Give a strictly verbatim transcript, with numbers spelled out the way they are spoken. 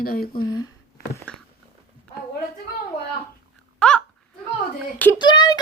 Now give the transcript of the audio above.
이거는. 아, 원래 뜨거운 거야. 어! 뜨거워 돼. 귀뚜라미가.